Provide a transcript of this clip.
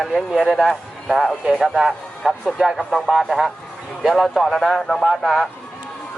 เลี้ยงเมียด้วยนะนะโอเคครับนะครับสุดยอดครับน้องบาสนะฮะเดี๋ยวเราเจาะแล้วนะน้องบาสนะฮะ